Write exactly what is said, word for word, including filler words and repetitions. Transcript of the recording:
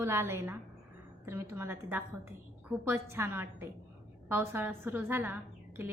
आलं आहे ना, तर मी तुम्हाला ते दाखवते. खूपच छान वाटते. पावसाळा सुरू झाला की.